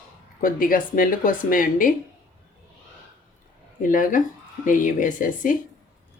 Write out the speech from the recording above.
కొద్దిగా స్మెల్ కోసమే అండి. ఇలాగా నెయ్యి వేసేసి.